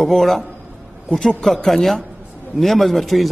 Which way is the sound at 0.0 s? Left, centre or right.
Centre.